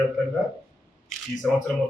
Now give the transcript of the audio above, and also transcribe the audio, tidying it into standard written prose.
వ్యాప్తంగా ఈ సంవత్సరం.